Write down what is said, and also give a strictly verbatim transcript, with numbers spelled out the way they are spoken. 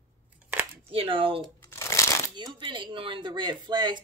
You know, you've been ignoring the red flags.